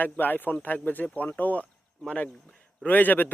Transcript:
থাকবে, আইফোন থাকবে, যে ফোনটাও মানে রয়ে যাবে।